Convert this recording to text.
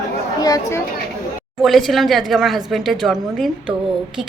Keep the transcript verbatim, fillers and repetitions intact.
কি আছে? বলেছিলাম যে আজকে আমার হাজব্যান্ডের জন্মদিন, তো কি।